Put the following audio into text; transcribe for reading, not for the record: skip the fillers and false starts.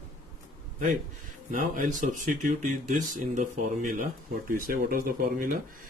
Right. Now I'll substitute this in the formula. What we say, what was the formula?